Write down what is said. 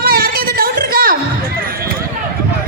யாருக்கு எதுவும் டவுட் இருக்கா?